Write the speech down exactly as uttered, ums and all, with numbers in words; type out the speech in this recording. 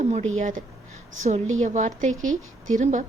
முடியாது. சொல்லிய வார்த்தைக்கு திரும்ப.